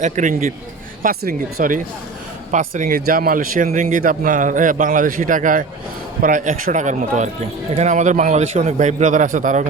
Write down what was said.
1 ringgit, 5 ringgit, sorry 5 ringgit, যা Malaysian ringgit আপনার বাংলাদেশি টাকায় প্রায় 100 টাকার মতো আর কি। এখানে আমাদের বাংলাদেশি অনেক ভাই ব্রাদার আছে, তারাও।